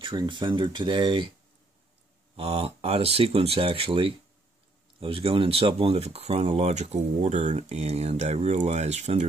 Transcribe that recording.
Featuring Fender today, out of sequence actually. I was going in somewhat of a chronological order, and I realized Fender.